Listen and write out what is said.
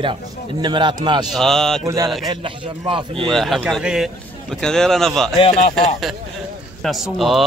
النمرة 12. ولا بعين الحجر ما في. الله يحفظك. ما كان غير أنا فا. إيه نافا.